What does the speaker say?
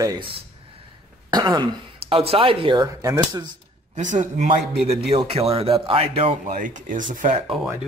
Space. Outside here, and this might be the deal killer that I don't like, is the fact, oh, I do.